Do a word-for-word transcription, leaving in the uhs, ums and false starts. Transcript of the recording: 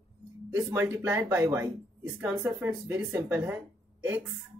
is multiplied by y. इसका answer friends very simple है, x.